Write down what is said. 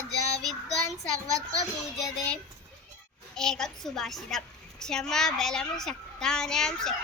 വിദ്വാൻ സർവത്ര പൂജ്യതേ. ഏകം സുഭാഷിതം. ക്ഷമാബലം ശക്താനാം.